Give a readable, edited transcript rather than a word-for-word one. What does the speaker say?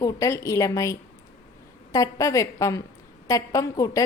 கூட்டல் இளமை. தட்பவெப்பம், தட்பம் கூட்டல்.